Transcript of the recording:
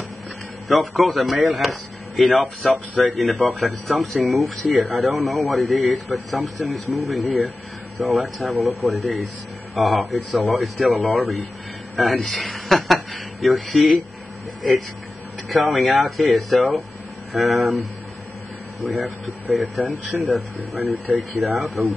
So of course a male has enough substrate in the box. Like something moves here. I don't know what it is, but something is moving here. So let's have a look what it is. It's still a larvae, and you see it's coming out here. So we have to pay attention that when we take it out. Oh,